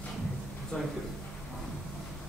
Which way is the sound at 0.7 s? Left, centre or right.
Left.